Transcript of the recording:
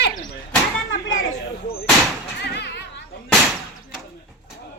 મેદાનમાં પડ્યા રહેશે.